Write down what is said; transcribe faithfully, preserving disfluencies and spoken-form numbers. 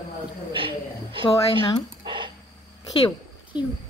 ពណ៌អីហ្នឹងខៀវ ខៀវ។